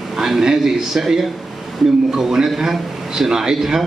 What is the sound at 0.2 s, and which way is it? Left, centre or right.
A man's voice, centre.